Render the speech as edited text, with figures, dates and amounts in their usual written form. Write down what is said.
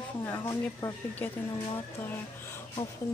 Nga akong gi-propagate ng water. Hopefully.